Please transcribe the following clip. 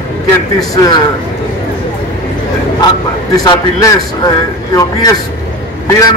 Και τις απειλές οι οποίες πήραν.